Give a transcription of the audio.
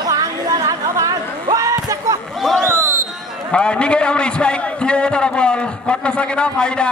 निकै राम्रो स्पाइक थियो तर बल कट्न सकेन, फाइदा।